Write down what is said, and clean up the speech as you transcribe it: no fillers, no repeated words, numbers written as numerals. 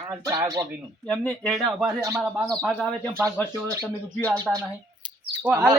એમને એડા ઉભા છે, અમારા બાનો ભાગ આવે તેમ ભાગ ભરશો, તમે રૂપિયો હાલતા નહીં. ઓ હાલે.